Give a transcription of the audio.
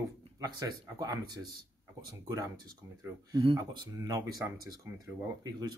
Like I said, I've got amateurs. I've got some good amateurs coming through. I've got some novice amateurs coming through. I've got people who's